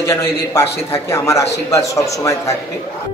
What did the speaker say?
যেন এদের পাশে থাকে, আমার আশীর্বাদ সবসময় থাকবে।